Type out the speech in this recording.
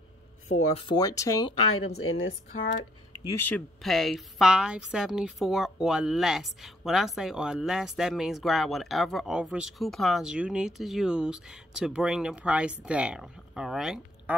For 14 items in this cart, you should pay $5.74 or less. When I say or less, that means grab whatever overage coupons you need to use to bring the price down. All right.